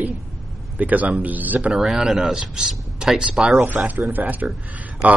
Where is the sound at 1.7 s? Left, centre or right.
Centre.